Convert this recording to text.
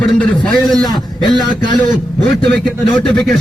ഒരു ഫയലല്ല എല്ലാ കാലവും പൂഴ്ത്തിവെക്കുന്ന നോട്ടിഫിക്കേഷൻ.